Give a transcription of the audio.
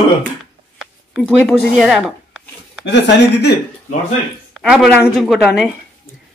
भुइँ पुछिदिएर अब। सानी दिदी लड्छ है। अब राङचुङको टर्न है।